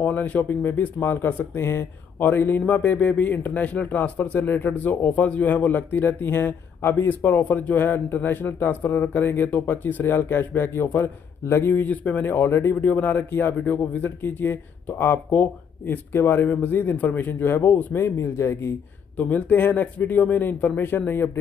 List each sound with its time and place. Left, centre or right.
0.0 s speech: centre
11.9 s speech: centre; by 18.7 s left
19.1 s speech: centre